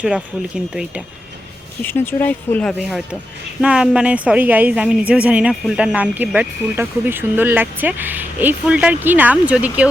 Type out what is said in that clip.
কৃষ্ণচূড়া ফুল কিন্তু এইটা কৃষ্ণচূড়াই ফুল হবে হয়তো না, মানে সরি গাইজ, আমি নিজেও জানি না ফুলটার নাম কি, বাট ফুলটা খুবই সুন্দর লাগছে। এই ফুলটার কি নাম যদি কেউ